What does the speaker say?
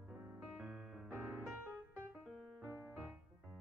(no speech)